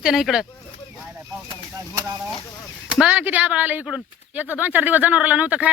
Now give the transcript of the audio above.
ते ना इकडं बघा ना किती आबाळ आलं इकडून. एक तर 2-4 दिवस जनावराला नव्हतं खायला.